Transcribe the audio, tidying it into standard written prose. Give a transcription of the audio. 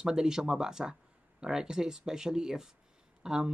Madali siyang mabasa. Alright? Kasi especially if